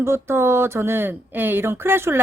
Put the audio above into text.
부터 저는 이런 크라슐라.